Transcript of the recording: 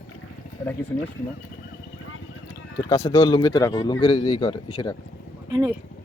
এটা কিছু নিয়ে আসবি না? তোর কাছে তো লুঙ্গিতে রাখো, লুঙ্গির এই কর, ইসে রাখ। এনে।